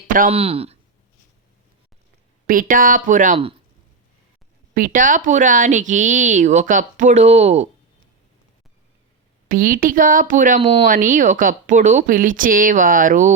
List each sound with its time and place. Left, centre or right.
0.1 s speech: right
2.5 s speech: right
4.7 s speech: right
9.5 s speech: right
10.6 s speech: right
10.8 s speech: right